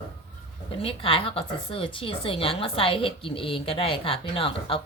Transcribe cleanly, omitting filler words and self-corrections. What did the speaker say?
เพิ่นมีขายเขาก็สิซื้อชีสซื้อหยังมาใส่เฮ็ดกินเองก็ได้ค่ะ พี่น้องเอา